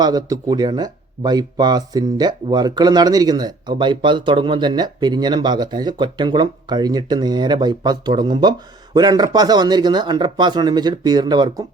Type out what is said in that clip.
ഭാഗത്ത് കൂടിയാണ് ബൈപ്പാസിന്റെ വർക്കുകൾ നടന്നിരിക്കുന്നത്. അപ്പോൾ ബൈപ്പാസ് തുടങ്ങുമ്പോൾ തന്നെ പെരിഞ്ഞനം ഭാഗത്താണ്, വെച്ചാൽ കൊറ്റംകുളം കഴിഞ്ഞിട്ട് നേരെ ബൈപ്പാസ് തുടങ്ങുമ്പം ഒരു അണ്ടർപാസ്സാണ് വന്നിരിക്കുന്നത്. അണ്ടർപാസിനോടനുബന്ധിച്ചിട്ട് പീറിന്റെ വർക്കും.